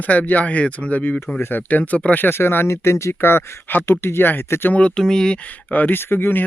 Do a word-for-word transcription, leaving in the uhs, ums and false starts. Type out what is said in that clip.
साहेब जे आहेत, समजा बी बी ठोंबरे साहेब, त्यांचं प्रशासन आणि त्यांची का हातोटी जी आहे, त्याच्यामुळं तुम्ही रिस्क घेऊन हे.